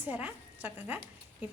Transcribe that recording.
చూసారా చక్కగా.